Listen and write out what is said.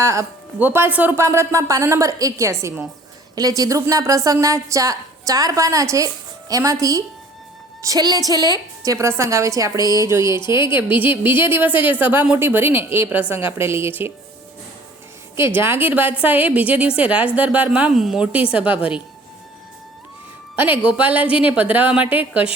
ગોપાલ સ્વરૂપામૃતમાં પાના નંબર 81મો, એટલે ચિદ્રુપના પ્રસંગના ચાર પાના છે, એમાંથી છેલ્લે છેલ્લે જે પ્રસંગ આવે છે આપણે એ જોઈએ છીએ કે બીજે દિવસે જે સભા મોટી ભરીને એ પ્રસંગ આપણે લઈએ છીએ કે જહાંગીર બાદશાહે બીજે દિવસે રાજદરબારમાં મોટી સભા ભરી અને ગોપાલલાલજીને પધરાવવા માટે.